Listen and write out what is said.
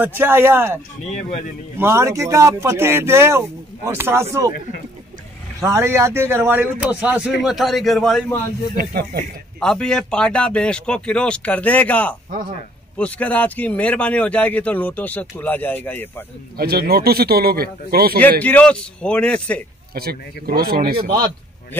बच्चा आया है माणकी का पति देव और सासू साड़ी आधी घरवाली तो सासू में थारी घरवाली मान जे बेटा। अब ये पाडा भैंस को क्रॉस कर देगा। पुष्करराज की मेहरबानी हो जाएगी तो नोटों से तुला जाएगा ये पाडा। अच्छा, नोटों से तोलोगे? क्रॉस हो ये क्रॉस होने से। अच्छा, क्रॉस होने से बाद।